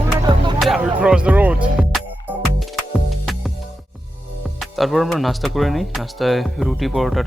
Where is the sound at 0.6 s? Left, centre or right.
Centre.